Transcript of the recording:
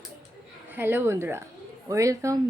Hello বন্ধুরা, welcome.